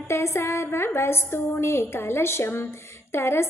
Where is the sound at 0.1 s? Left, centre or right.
Left.